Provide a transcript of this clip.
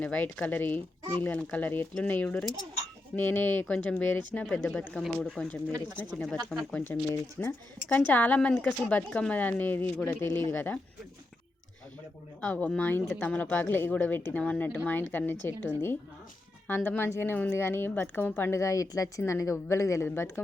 White colour, నీళ్ళ colour ఎట్లున్నాయి చూడుర్రి. నేనే కొంచెం బేరిచ్చిన, పెద్ద బతుకమ్మ కూడా కొంచెం బేరిచ్చిన, చిన్న బతుకమ్మ కొంచెం బేరిచ్చిన. కానీ చాలామందికి అసలు బతుకమ్మ అనేది కూడా తెలియదు కదా. అగో మా ఇంట్లో తమలపాకులు ఇవి కూడా పెట్టినాం అన్నట్టు. మా ఇంటికి అన్ని చెట్టు ఉంది, అంత మంచిగానే ఉంది. కానీ బతుకమ్మ పండుగ ఎట్లా వచ్చింది అనేది ఎవ్వరికి తెలియదు. బతుకమ్మ.